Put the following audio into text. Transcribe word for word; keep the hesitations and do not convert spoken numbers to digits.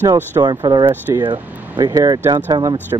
Snowstorm for the rest of you. We're here at downtown Leominster.